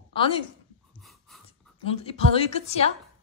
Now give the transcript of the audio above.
아니, 이 바닥이 끝이야?